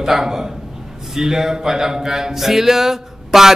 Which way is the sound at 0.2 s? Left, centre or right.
Centre.